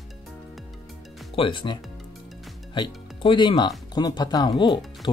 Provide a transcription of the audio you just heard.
こうですね。はい。これで今、このパターンを